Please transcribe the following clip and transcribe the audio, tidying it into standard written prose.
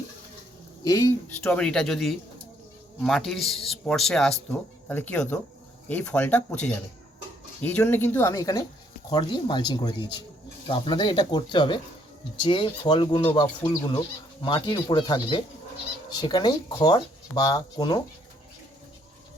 এই স্ট্রবেরিটা যদি মাটির স্পর্শে আসতো তাহলে কী হতো, এই ফলটা পচে যাবে। এই জন্যে কিন্তু আমি এখানে খড় দিয়ে মালচিং করে দিয়েছি। তো আপনাদের এটা করতে হবে, যে ফলগুলো বা ফুলগুলো মাটির উপরে থাকবে সেখানেই খড় বা কোনো।